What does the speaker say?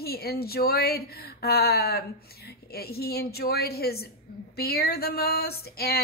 He enjoyed his beer the most, and